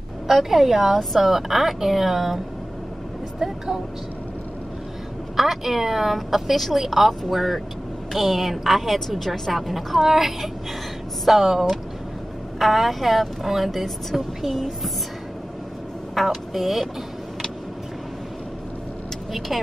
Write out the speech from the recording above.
Okay, y'all, so I am, is that Coach? I am officially off work and I had to dress out in the car. So I have on this two-piece outfit. You can't